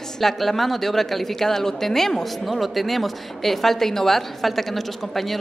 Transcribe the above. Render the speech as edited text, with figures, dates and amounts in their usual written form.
La mano de obra calificada lo tenemos, ¿no? Lo tenemos. Falta innovar, falta que nuestros compañeros